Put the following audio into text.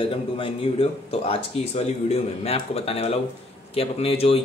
Welcome to my new video. तो आज की इस वाली वीडियो में मैं आपको बताने वाला हूँ कि आप अपने जो